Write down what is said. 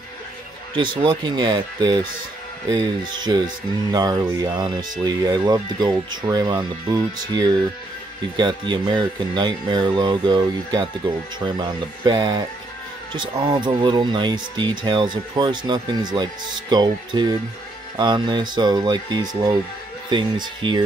Just looking at this is just gnarly, honestly. I love the gold trim on the boots here. You've got the American Nightmare logo. You've got the gold trim on the back. Just all the little nice details. Of course, nothing's like sculpted on this, so like these little things here.